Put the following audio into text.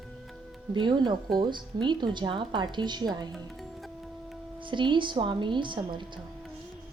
भिवू नकोस, मी तुझ्या पाठीशी आहे. श्री स्वामी समर्थ.